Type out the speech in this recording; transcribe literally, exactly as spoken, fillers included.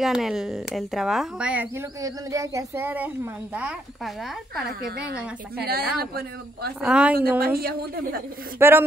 El, el trabajo. Vaya, aquí lo que yo tendría que hacer es mandar, pagar para que vengan a sacar el agua. Ay, no. Pero